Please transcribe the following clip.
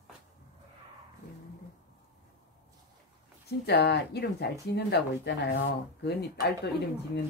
그랬는데 진짜 이름 잘 짓는다고 있잖아요. 그 언니 딸도 이름 짓는.